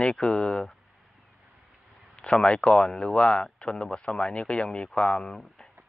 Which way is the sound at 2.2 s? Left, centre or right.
Centre.